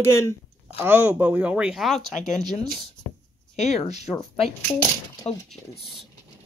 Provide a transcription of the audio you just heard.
Again. Oh, but we already have tank engines. Here's your fateful coaches.